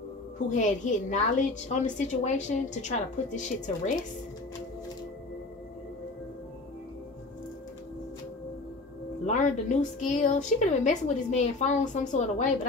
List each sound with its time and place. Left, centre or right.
0.5 s a woman's voice: left
9.2 s a woman's voice: left